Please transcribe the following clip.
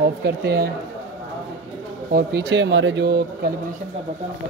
Of करते हैं और पीछे हमारे जो कैलिब्रेशन का बटन।